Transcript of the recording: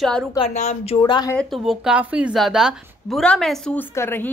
चारू का नाम जोड़ा है तो वो काफ़ी ज़्यादा बुरा महसूस कर रही।